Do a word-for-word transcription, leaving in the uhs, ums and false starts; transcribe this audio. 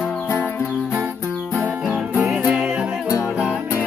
Ya te olvidé, ya tengo la mía.